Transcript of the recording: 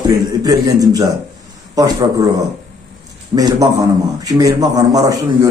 Prezidentimizə, baş prokurora, Mehriban xanıma ki, Mehriban xanım araşdırın.